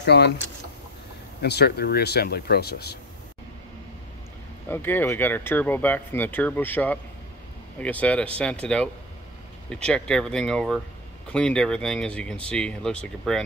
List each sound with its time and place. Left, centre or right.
0.0 s speech: left
1.4 s speech: left
4.6 s speech: centre